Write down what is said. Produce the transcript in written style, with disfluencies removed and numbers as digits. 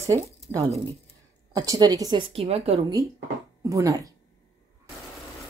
से डालूंगी। अच्छी तरीके से इसकी मैं करूँगी भुनाई।